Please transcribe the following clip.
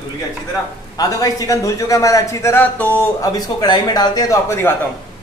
धुल गया अच्छी तरह। हाँ तो गाइस चिकन धुल चुका है हमारा अच्छी तरह, तो अब इसको कढ़ाई में डालते हैं तो आपको दिखाता हूँ।